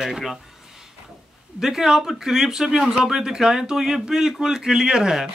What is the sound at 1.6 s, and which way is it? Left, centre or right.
A man's voice, centre.